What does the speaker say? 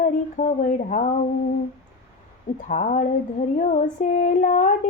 ખવડાવું. થાળ ધર્યો છે લાડ.